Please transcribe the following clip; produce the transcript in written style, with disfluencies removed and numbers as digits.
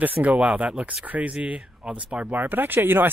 This and go, wow, that looks crazy, all this barbed wire. But actually, you know, I